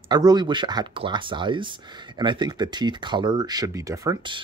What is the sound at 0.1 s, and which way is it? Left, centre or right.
Speech, centre.